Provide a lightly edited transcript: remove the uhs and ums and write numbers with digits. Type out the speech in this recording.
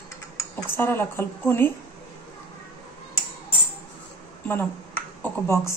ఒకసారి అలా కలుపుకొని మనం ఒక బాక్స్.